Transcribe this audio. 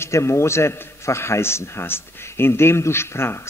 Mose verheißen hast, indem du sprachst.